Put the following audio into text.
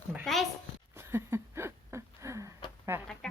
Guys.